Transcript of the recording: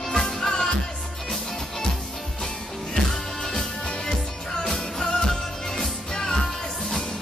Compromise. Lies come disguise.